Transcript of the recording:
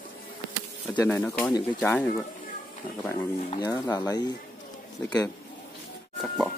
Ở trên này nó có những cái trái này các bạn nhớ là lấy kềm cắt bỏ.